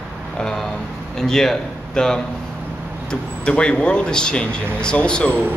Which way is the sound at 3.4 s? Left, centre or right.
Centre.